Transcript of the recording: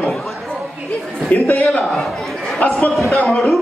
ఇంత ఎలా అస్మత్ పితామహుడు.